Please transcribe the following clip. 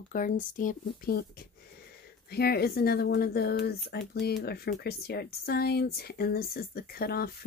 Garden stamp in pink. Here is another one of those, I believe, are from Christy Art Designs, and this is the cutoff.